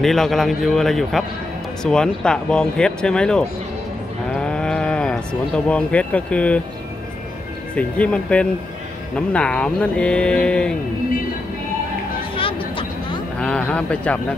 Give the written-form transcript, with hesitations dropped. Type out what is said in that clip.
นี่เรากำลังอยู่อะไรอยู่ครับ สวนตะบองเพชรใช่ไหมลูก สวนตะบองเพชรก็คือ สิ่งที่มันเป็น น้ำหนามนั่นเอง ห้ามไปจับนะ ห้ามไปจับนะ